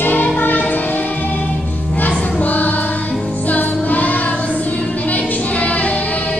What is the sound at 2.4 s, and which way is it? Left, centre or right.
Music, left.